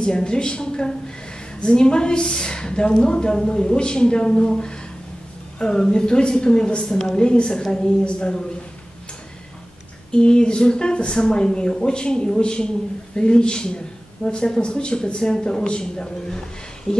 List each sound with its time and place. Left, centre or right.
0.0 s speech: left
7.6 s a woman's voice: centre
8.0 s speech: left
10.1 s speech: left